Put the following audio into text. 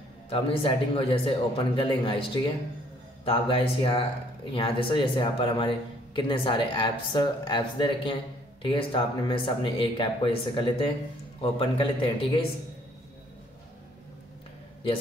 तो अपनी सेटिंग को जैसे ओपन कर लेंगे गाइस, ठीक है। तो आप गाइस यहाँ देखो जैसे यहाँ पर हमारे कितने सारे ऐप्स दे रखे हैं, ठीक है। तो आपने में से अपने एक ऐप को ऐसे कर लेते हैं, ओपन कर लेते हैं, ठीक है। जैसे।